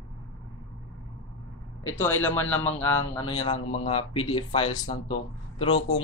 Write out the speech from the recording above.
Ito ay laman lamang ang ano niya lang, mga PDF files lang to. Pero kung